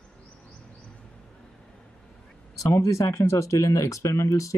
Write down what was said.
Some of these actions are still in the experimental stage.